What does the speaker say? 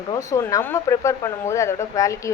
So நம்ம prepare பண்ணும்போது அதோட குவாலிட்டி.